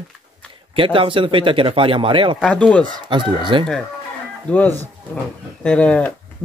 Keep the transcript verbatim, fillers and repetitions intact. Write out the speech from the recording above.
O que é que estava sendo feito aqui? Era farinha amarela? As duas. As duas, né? É. Duas. Era.